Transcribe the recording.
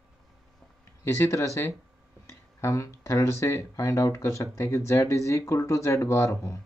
इसी तरह से हम थर्ड से फाइंड आउट कर सकते हैं कि z is equal to z bar हो।